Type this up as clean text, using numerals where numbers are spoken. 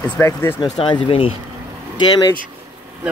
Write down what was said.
Inspected this, no signs of any damage.